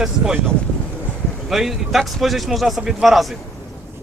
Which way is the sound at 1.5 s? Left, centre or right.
Centre.